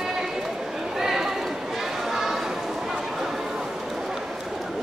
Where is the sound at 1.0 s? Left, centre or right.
Centre.